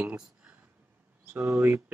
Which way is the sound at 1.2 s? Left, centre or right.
Right.